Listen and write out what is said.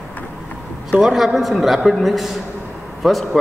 So what happens in rapid mix? First,